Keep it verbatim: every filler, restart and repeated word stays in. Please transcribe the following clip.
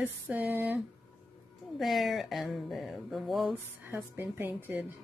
Is uh, there, and uh, the walls has been painted.